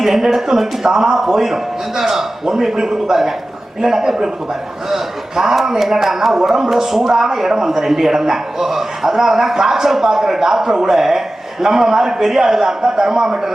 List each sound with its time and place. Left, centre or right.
0.0 s a man's voice: centre
5.4 s a man's voice: centre